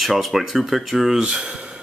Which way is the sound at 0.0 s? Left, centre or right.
Centre.